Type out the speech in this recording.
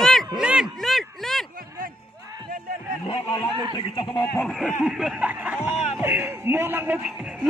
លឿនលឿនលឿន មកដល់ឡើងដូចទៅកញ្ចក់ថ្មផងមកឡើងដូច។